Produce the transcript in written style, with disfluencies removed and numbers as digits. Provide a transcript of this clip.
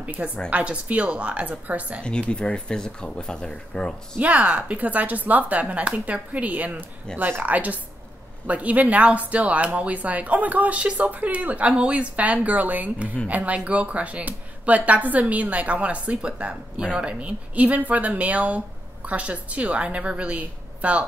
Because I just feel a lot as a person. And you'd be very physical with other girls. Yeah, because I just love them and I think they're pretty. And like, I just, like, even now still, I'm always like, oh my gosh, she's so pretty. Like, I'm always fangirling and like girl crushing. But that doesn't mean like I want to sleep with them. You know what I mean? Even for the male crushes too, I never really felt